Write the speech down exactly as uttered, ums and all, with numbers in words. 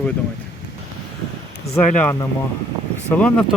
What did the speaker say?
Ви думаєте? Заглянемо в салон.